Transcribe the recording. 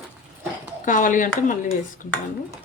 కావాలి అంటే మళ్ళీ వేసుకుంటాను.